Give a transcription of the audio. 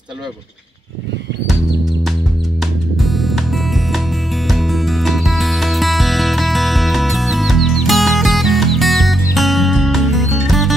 Hasta luego.